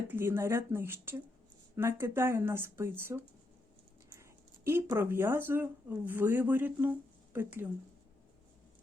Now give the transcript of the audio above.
Петлі на ряд нижче, накидаю на спицю і пров'язую виворітну петлю.